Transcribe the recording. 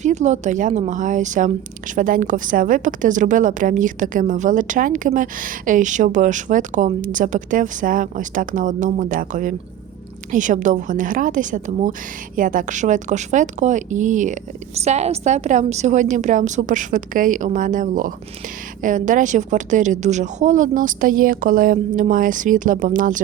Світло, то я намагаюся швиденько все випекти. Зробила прям їх такими величенькими, щоб швидко запекти все ось так на одному декові. І щоб довго не гратися, тому я так швидко-швидко і все прям сьогодні прям супер швидкий у мене влог. До речі, в квартирі дуже холодно стає, коли немає світла, бо в нас